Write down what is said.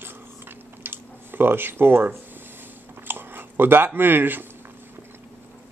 Plus 4. Well, that means